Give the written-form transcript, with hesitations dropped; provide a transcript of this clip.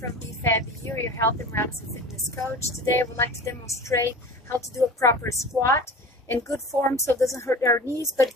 From BeFab, your health and wellness and fitness coach. Today I would like to demonstrate how to do a proper squat in good form so it doesn't hurt our knees, but